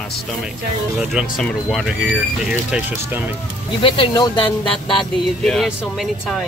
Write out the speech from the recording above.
My stomach, because I drank some of the water here. It irritates your stomach. You better know than that, Daddy. You've been here so many times.